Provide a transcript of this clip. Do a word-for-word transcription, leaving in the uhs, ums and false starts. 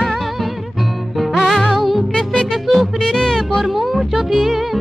Aunque sé que sufriré por mucho tiempo.